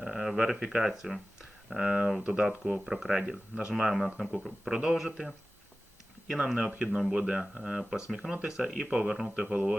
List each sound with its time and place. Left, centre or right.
0.0 s speech: centre
3.2 s speech: right
3.9 s speech: centre
6.2 s speech: centre
9.3 s speech: right